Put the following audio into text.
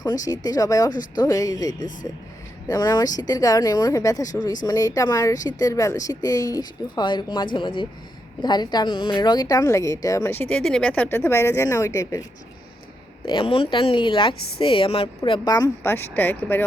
এখন শীতে সবাই অসুস্থ হয়ে যাইতেছে। যেমন আমার শীতের কারণে মনে হয় ব্যথা শুরু হয়েছে, মানে এটা আমার শীতের বেলা শীতেই হয় এরকম মাঝে মাঝে ঘাড়ে টান, মানে রগে টান লাগে, এটা মানে শীতের দিনে ব্যথা ট্যাথা বাইরে যায় না ওই টাইপের। তো এমন টান লাগছে আমার পুরো বাম পাশটা একেবারে।